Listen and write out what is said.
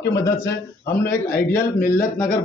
की मदद से हम लोग एक आइडियल मिल्लत नगर।